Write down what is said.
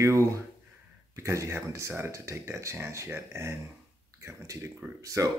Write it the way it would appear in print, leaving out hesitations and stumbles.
You, because you haven't decided to take that chance yet and come into the group. So